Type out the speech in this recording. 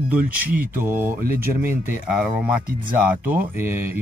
Addolcito, leggermente aromatizzato.